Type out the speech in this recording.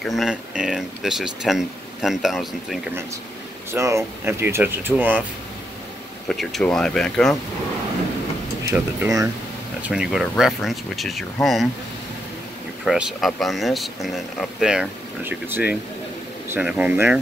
Increment, and this is 10,000 increments. So after you touch the tool off, put your tool eye back up, shut the door. That's when you go to reference, which is your home. You press up on this and then up there, as you can see, send it home there.